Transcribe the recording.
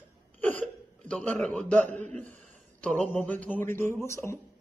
Me toca recordar todos los momentos bonitos que pasamos.